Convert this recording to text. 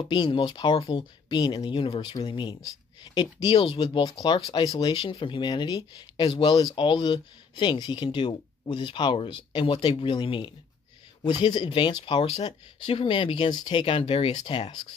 Being the most powerful being in the universe really means. It deals with both Clark's isolation from humanity as well as all the things he can do with his powers and what they really mean. With his advanced power set, Superman begins to take on various tasks.